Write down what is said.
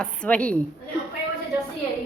વહી. અને અપાયો છે જસી.